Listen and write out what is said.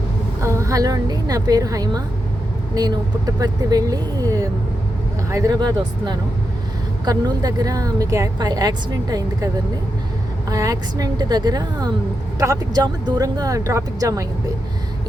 Hello అండి, నా పేరు హైమా. నేను పుట్టపర్తి వెళ్ళి హైదరాబాద్ వస్తున్నాను. కర్నూలు దగ్గర మీకు యాక్సిడెంట్ అయింది కదండి. ఆ యాక్సిడెంట్ దగ్గర ట్రాఫిక్ జామ్, దూరంగా ట్రాఫిక్ జామ్ అయింది.